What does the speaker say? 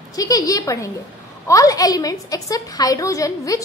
ठीक है, ये पढ़ेंगे। All elements except hydrogen which